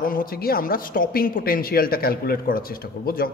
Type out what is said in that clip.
হচ্ছে গিয়ে আমরা স্টপিং পোটেনশিয়ালটা ক্যালকুলেট করার চেষ্টা করব।